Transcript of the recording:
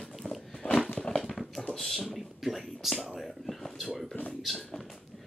I've got so many blades that I own to open these.